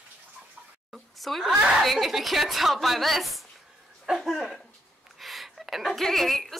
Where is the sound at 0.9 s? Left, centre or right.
Centre.